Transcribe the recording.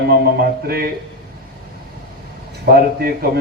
मामा म्हात्रे, भारतीय.